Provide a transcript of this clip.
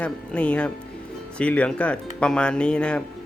ครับนี่ครับ สีเหลืองก็ประมาณนี้นะครับ